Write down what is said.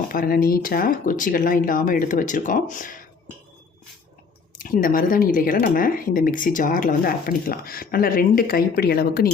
பாருங்கள், நீட்டாக குச்சிகள்லாம் இல்லாமல் எடுத்து வச்சுருக்கோம். இந்த மருதாணி இலைகளை நம்ம இந்த மிக்சி ஜாரில் வந்து ஆட் பண்ணிக்கலாம். நல்லா 2 கைப்பிடி அளவுக்கு.